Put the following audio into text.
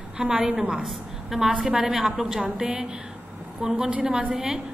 हमारी नमाज के बारे में आप लोग जानते हैं कौन कौन सी नमाजें हैं?